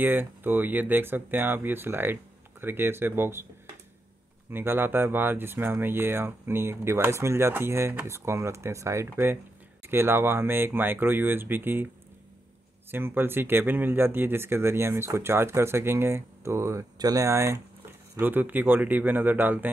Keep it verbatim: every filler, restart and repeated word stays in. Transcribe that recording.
है। तो ये देख सकते हैं आप, ये स्लाइड करके ऐसे बॉक्स निकल आता है बाहर, जिसमें हमें ये अपनी एक डिवाइस मिल जाती है। इसको हम रखते हैं साइड पे। इसके अलावा हमें एक micro U S B की सिंपल सी केबल मिल जाती है, जिसके ज़रिए हम इसको चार्ज कर सकेंगे। तो चलें आएँ ब्लूटूथ की क्वालिटी पे नज़र डालते हैं।